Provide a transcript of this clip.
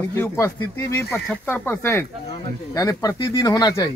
इनकी उपस्थिति भी 75% यानी प्रतिदिन होना चाहिए।